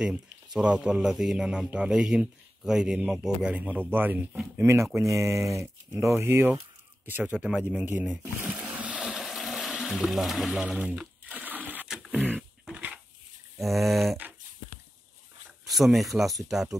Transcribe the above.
Siratal ladhina an'amta alaihim ghairil maghdubi alaihim waladdallin. Mimina kwenye ndoo hiyo, kisha uchote maji mengine. Alhamdulillah rabbil alamin. Tusome Ikhlasi tatu.